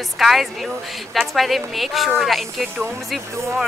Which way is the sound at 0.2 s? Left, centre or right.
Centre.